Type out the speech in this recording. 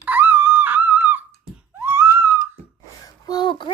Whoa,